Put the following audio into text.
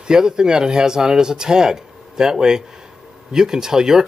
The other thing that it has on it is a tag. That way you can tell your